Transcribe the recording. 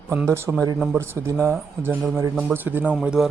1500 merit number સુધીના, general merit number સુધીના ઉમેદવારો.